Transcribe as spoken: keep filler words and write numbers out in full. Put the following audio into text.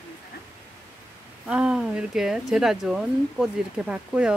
아, 이렇게 제라존 꽃 이렇게 봤고요.